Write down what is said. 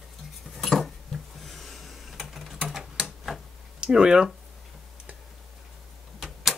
Here we are.